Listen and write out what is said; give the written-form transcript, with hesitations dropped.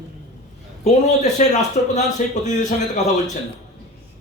কোনো দেশের রাষ্ট্রপ্রধান সেই প্রতিনিধির সঙ্গে কথা বলছেন না।